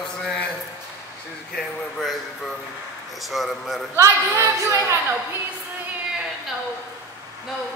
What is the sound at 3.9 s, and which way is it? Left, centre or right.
A woman's voice, right.